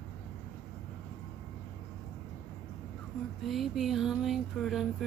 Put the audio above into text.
Poor baby hummingbird, I'm